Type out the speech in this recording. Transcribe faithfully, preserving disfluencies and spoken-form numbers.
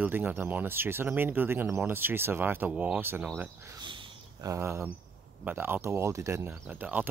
Building of the monastery. So the main building of the monastery survived the wars and all that, um, but the outer wall didn't. Uh. But the outer